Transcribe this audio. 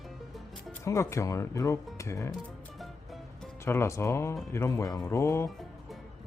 삼각형을 이렇게 잘라서 이런 모양으로.